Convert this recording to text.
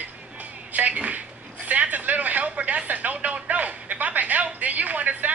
Check it. Santa's little helper, that's a no, no, no. If I'm an elf, then you want to.